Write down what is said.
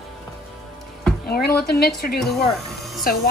And we're gonna let the mixer do the work. So